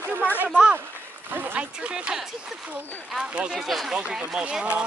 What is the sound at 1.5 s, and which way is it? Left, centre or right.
Speech, right.